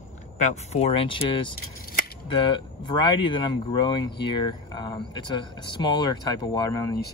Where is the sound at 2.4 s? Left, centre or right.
Centre.